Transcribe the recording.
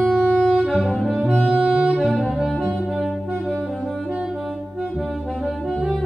(no speech)